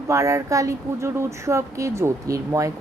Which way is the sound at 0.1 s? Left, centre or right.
Right.